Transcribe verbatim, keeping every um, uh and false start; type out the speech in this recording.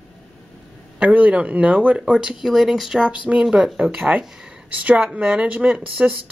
I really don't know what articulating straps mean, but okay. Strap management system.